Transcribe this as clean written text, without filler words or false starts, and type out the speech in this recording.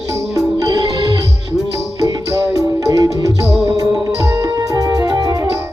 সুখী, সুখী তাই এ দুজন।